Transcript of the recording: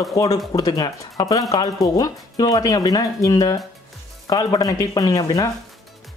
கோடு கொடுத்துக்குங்க. அப்போ தான் கால் போகும். இப்போ பார்த்தீங்க அப்படின்னா இந்த கால் பட்டனை கிளிக் பண்ணிங்க அப்படின்னா.